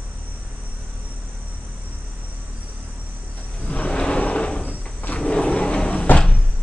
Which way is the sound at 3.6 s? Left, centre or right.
Left.